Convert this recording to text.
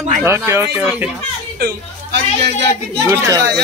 Okay, okay, okay. Good job.